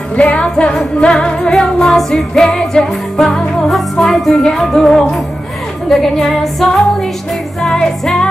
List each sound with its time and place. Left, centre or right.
0.2 s music: centre